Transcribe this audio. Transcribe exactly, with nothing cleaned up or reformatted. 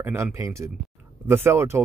and unpainted. The seller told